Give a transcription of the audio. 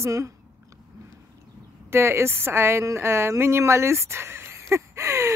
Der ist ein Minimalist.